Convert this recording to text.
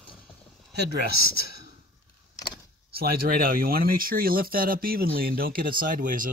Headrest. Slides right out. You want to make sure you lift that up evenly and don't get it sideways or